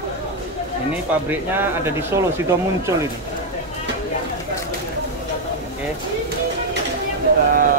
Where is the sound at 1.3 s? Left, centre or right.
Centre.